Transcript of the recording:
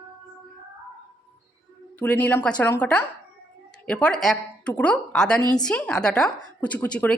তুলে নিলাম কাঁচা লঙ্কাটা। এরপর এক টুকরো আদা নিয়েছি, আদাটা কুচি কুচি করে।